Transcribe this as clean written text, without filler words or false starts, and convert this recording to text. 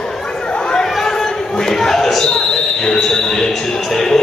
We've had a set of headgear turned into the table.